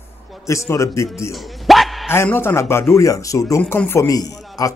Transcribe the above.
It's not a big deal. What? I am not an Agbadorian, so don't come for me.